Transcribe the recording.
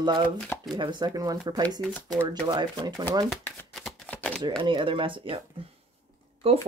Love. Do we have a second one for Pisces for July of 2021? Is there any other message? Yep. Go